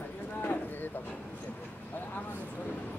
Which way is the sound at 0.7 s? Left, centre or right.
Left.